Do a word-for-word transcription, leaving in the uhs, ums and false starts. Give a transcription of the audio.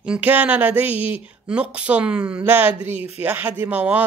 إن كان لديه نقص لا أدري في أحد مواضع.